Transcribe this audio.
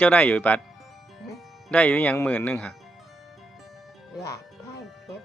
เจ้าได้อยู่ปัด ได้อยู่ยัง10,000หะ อยากได้เก็บ